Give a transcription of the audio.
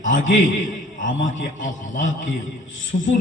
আগে আমাকে আল্লাহকে সুপুর।